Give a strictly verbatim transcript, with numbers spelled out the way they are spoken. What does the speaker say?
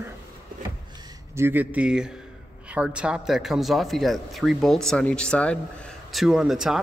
You do get the hard top that comes off. You got three bolts on each side, two on the top.